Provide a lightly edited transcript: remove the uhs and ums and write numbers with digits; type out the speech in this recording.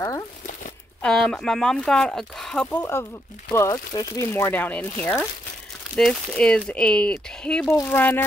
My mom got a couple of books. There should be more down in here. This is a table runner.